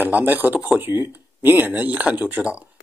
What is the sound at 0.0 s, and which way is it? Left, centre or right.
Speech, right.